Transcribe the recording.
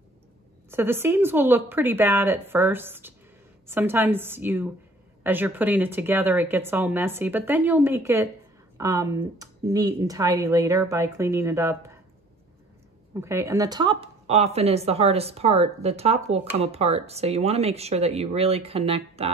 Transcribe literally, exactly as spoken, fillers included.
So the seams will look pretty bad at first. Sometimes you, as you're putting it together, it gets all messy, but then you'll make it um, neat and tidy later by cleaning it up. Okay, and the top often is the hardest part. The top will come apart, so you wanna make sure that you really connect that.